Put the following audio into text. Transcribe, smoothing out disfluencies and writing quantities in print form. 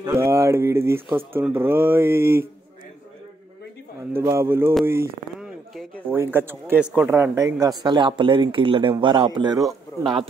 వాడు వీడు తీసుకొస్తుండ్రోయ్ మందు బాబులు. ఓ ఇంకా చుక్కేసుకుంటారా అంటే ఇంకా అస్సలే ఆపలేరు, ఇంకా ఇళ్ళని ఎవ్వరు ఆపలేరు. నాతో.